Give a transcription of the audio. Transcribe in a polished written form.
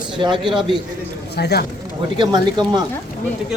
షాకిరాబి, ఒటికే Mallikamma.